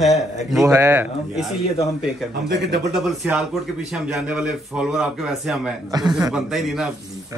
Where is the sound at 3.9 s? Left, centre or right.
Centre.